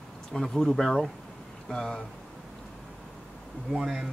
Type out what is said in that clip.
On a Voodoo barrel, 1 in.